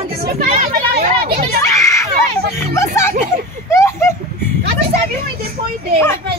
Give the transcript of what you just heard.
Kasi sabi mo hindi pwede.